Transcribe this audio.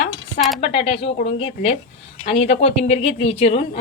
7 बटाटे असे उकडून घेतलेत आणि इथं कोथिंबीर घेतली चिरून.